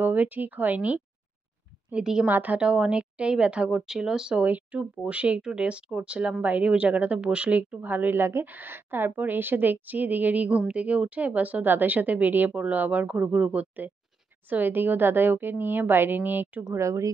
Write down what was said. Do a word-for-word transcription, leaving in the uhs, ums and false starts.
ভালোভাবে ঠিক হয়নি। এদিকে মাথাটাও অনেকটাই ব্যথা করছিল, সো একটু বসে একটু রেস্ট করছিলাম বাইরে, ওই জায়গাটাতে বসলে একটু ভালোই লাগে। তারপর এসে দেখছি এদিকে রি ঘুম থেকে উঠে বাস ও দাদার সাথে বেরিয়ে পড়লো আবার ঘুরু ঘুরু করতে। সো এদিকেও দাদাই ওকে নিয়ে বাইরে নিয়ে একটু ঘোরাঘুরি।